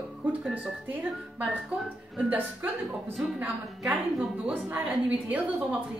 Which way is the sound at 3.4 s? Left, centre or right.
Centre.